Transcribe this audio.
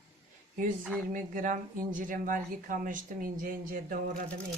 120 gram incirim var, yıkamıştım, ince ince doğradım.